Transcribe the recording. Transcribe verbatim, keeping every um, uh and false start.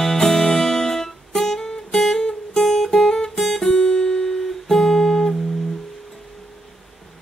(no speech)